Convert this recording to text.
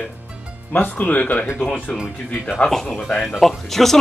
マスクの上からヘッドホンしてるのに気づいて外すのが大変だった。あ、気がつか